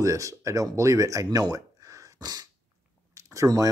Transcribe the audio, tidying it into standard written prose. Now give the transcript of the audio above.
This. I don't believe it. I know it through my